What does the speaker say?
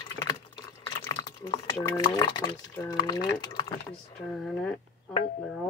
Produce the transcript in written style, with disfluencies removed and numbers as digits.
I'm stirring it, I'm stirring it, she's stirring it. Oh, they're all